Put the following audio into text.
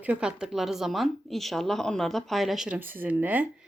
Kök attıkları zaman inşallah onları da paylaşırım sizinle.